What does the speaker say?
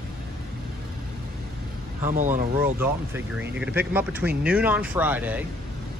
Hummel and a Royal Doulton figurine. You're going to pick them up between noon on Friday.